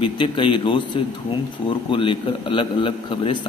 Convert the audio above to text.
बीते कई रोज से धूम 4 को लेकर अलग अलग खबरें।